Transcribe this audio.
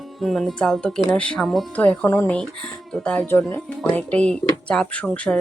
মানে চাল তো কেনার সামর্থ্য এখনও নেই, তো তার জন্যে অনেকটাই চাপ সংসার।